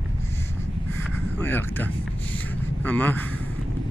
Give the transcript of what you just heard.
Ayakta. Ama.